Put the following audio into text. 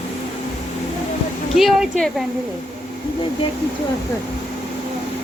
কি হয়েছে প্যান্ডেলে? দেখ কিছু আছে।